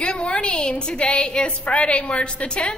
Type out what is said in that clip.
Good morning. Today is Friday, March the 10th.